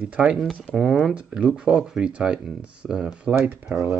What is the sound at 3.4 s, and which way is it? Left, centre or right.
Speech, right.